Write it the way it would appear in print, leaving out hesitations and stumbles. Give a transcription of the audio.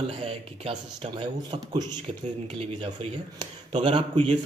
है कि क्या सिस्टम है, वो सब कुछ, कितने दिन के लिए वीज़ा फ्री है। तो अगर आपको ये